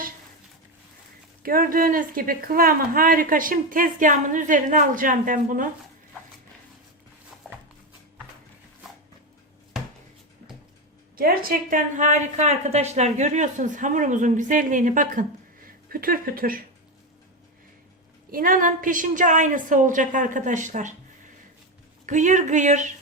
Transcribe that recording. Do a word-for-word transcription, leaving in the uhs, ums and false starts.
Gördüğünüz gibi kıvamı harika. Şimdi tezgahımın üzerine alacağım ben bunu. Gerçekten harika arkadaşlar. Görüyorsunuz hamurumuzun güzelliğini, bakın. Pütür pütür. İnanın pişince aynısı olacak arkadaşlar. Gıyır gıyır.